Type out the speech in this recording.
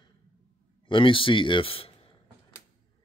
Let me see if.